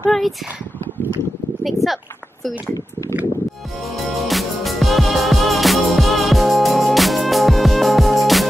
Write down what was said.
Alright, next up, food.